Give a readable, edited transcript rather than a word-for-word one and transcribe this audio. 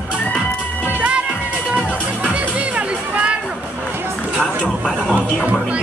Hot dog, bite 'em all, yeah, I'm burning.